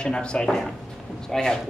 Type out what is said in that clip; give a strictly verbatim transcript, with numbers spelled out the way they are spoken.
Upside down. So I have